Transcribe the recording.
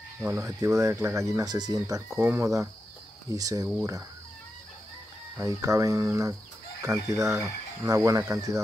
Con el objetivo de que la gallina se sienta cómoda y segura. Ahí caben una buena cantidad.